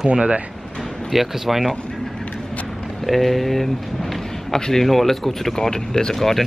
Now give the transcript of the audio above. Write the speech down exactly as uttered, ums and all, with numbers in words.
Corner there. Yeah, because why not? Um, actually, you know what? Let's go to the garden. There's a garden.